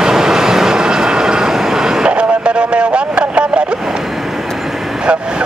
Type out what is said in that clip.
November Romeo 1, confirm ready.